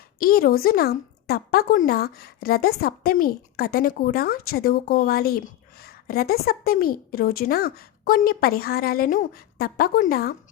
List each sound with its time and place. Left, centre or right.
0.2 s a woman's voice: left